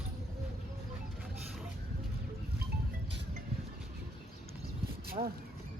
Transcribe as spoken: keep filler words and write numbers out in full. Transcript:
હા.